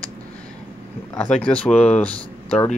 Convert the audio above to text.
I think this was 30.